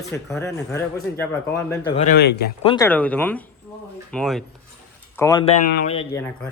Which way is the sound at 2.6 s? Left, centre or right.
Centre.